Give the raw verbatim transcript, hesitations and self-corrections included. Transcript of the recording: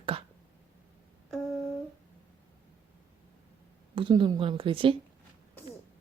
음, 무슨 동그라미 그리지?